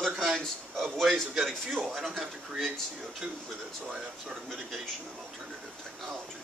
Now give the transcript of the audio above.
Other kinds of ways of getting fuel. I don't have to create CO2 with it, so I have sort of mitigation and alternative technology.